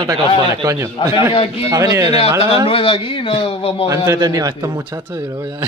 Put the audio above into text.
No te cojones, coño. Ha venido aquí, Ha venido desde Málaga. Hasta las 9 aquí, no vamos a Ha entretenido a estos muchachos y luego ya.